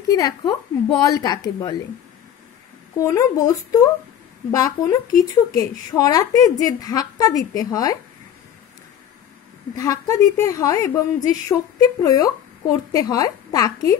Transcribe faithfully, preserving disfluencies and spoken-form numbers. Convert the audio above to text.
কি দেখো, বল কাকে বলে? কোনো বস্তু বা কোনো কিছুকে সরাতে যে ধাক্কা দিতে হয় ধাক্কা দিতে হয় এবং যে শক্তি প্রয়োগ করতে হয় তাকেই।